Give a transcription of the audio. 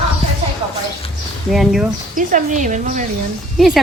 แม่นอยู่ พี่ซำนี่แมันบ่แม่เหรียญ มี